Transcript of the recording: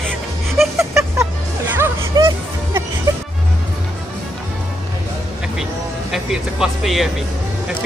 Effie, Effie, it's a cosplay, Effie. Effie.